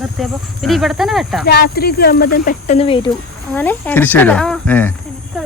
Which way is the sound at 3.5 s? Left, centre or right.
Centre.